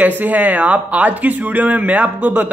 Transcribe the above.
कैसे हैं आप? आज की इस वीडियो में मैं आपको बता